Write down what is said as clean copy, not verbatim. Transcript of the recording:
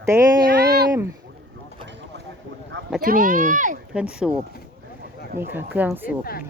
เต็ม มาที่นี่เพื่อนสูบ นี่ค่ะ เครื่องสูบ